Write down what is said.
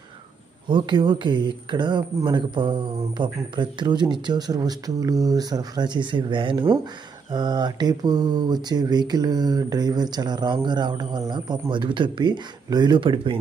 Okay okay, ఇక్కడ మనకు పాపం ప్రతిరోజు నిత్యావసర వస్తువులు సరఫరా చేసే వ్యాను అటేపు వచ్చే వెహికల్ డ్రైవర్ చాలా రాంగ్గా రావడం వలన పాపం అదుపు తప్పి లోయలో పడిపోయింది.